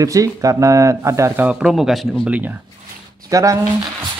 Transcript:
Deskripsi karena ada harga promo guys untuk membelinya. Sekarang.